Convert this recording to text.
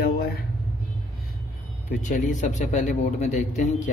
हुआ है। तो चलिए सबसे पहले बोर्ड में देखते हैं क्या।